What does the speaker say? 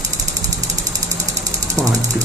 Waduh.